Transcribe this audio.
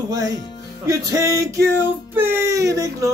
Away. You think you've been ignored.